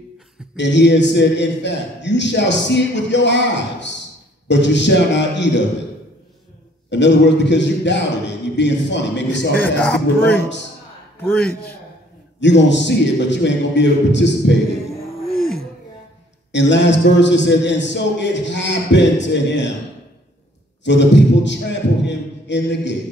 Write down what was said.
And he had said, in fact, you shall see it with your eyes, but you shall not eat of it. In other words, because you doubted it, you're being funny, making sarcastic remarks. Preach. You're going to see it, but you ain't going to be able to participate in it. In last verse, it says, and so it happened to him, for the people trampled him in the gate.